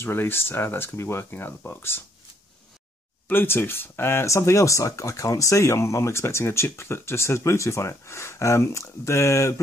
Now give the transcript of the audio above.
Released, that's going to be working out of the box. Bluetooth, something else I can't see. I'm expecting a chip that just says Bluetooth on it. The